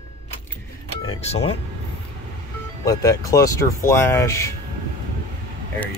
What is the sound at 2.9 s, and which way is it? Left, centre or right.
Speech, centre.